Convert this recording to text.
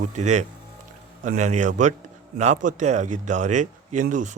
ಅನನ್ಯ ಭಟ್ ನಾಪತ್ತೆಯಾಗಿದ್ದಾರೆ ಎಂದು.